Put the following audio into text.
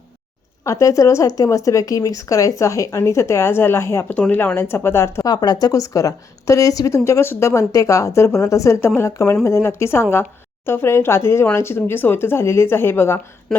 आता हे सर्व साहित्य मस्तपैकी मिक्स करायचं आहे आणि इथं तयार झाला आहे आपला तोंडी लावण्याचा पदार्थ पापडाचा कुस्करा. तर रेसिपी तुमच्याकडे सुद्धा बनते का? जर बनत असेल तर मला कमेंटमध्ये नक्की सांगा. तर फ्रेंड्स, रात्रीच्या जेवणाची तुमची सोय तर झालेलीच आहे बघा.